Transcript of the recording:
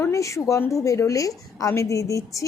সুগন্ধ বেরোলে আমি দিয়ে দিচ্ছি।